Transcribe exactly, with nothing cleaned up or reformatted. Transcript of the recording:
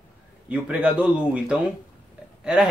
E o Pregador Luo. Então era.